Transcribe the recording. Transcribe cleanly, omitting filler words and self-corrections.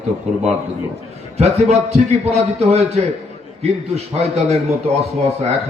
করবার জন্য। ফ্যাসিবাদ ঠিকই পরাজিত হয়েছে, কিন্তু শয়তানের মতো অসওয়াসা।